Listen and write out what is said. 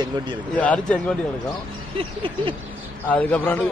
எங்க வண்டி இருக்குது? அடிச்சு எங்க வண்டி இருக்கும். அதுக்கப்புறம்.